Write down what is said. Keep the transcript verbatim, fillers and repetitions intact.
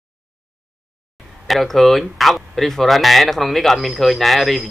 រកឃើញ reference ដែរនៅក្នុងនេះក៏អត់មានឃើញដែរ។